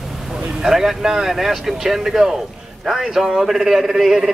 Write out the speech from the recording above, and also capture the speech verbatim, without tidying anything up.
And I got nine, asking ten to go. Nine's all.